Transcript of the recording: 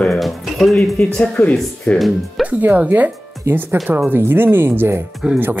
Quality checklist. 특이하게 inspector라고 해서 이름이 이제 그러니까요.